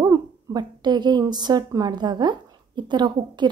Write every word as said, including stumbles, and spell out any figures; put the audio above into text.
ಬಟ್ಟೆಗೆ ಇನ್ಸರ್ಟ್ ಮಾಡಿದಾಗ ಈ ಥರ ಹುಕ್.